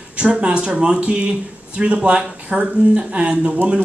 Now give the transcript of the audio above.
Tripmaster Monkey, Through the Black Curtain, and The Woman